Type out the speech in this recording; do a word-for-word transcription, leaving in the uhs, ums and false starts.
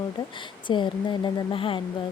ചേർന്ന് തന്നെ നമ്മൾ ഹാൻഡ് വർക്ക്.